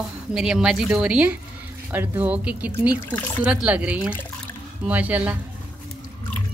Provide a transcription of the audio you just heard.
मेरी अम्मा जी धो रही हैं और धो के कितनी खूबसूरत लग रही हैं माशाल्लाह।